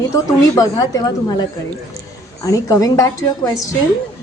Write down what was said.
तो तुम्ही बघा तेव्हा तुम्हाला कळेल. आणि coming back to your question.